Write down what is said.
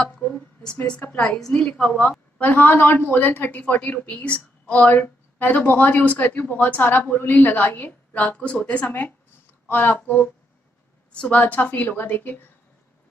आपको इसमें इसका प्राइस नहीं लिखा हुआ, पर हाँ not more than 30-40 rupees. और मैं तो बहुत यूज़ करती हूँ, बहुत सारा बोरोलिन लगाइए रात को सोते समय और आपको सुबह अच्छा फील होगा। देखिए।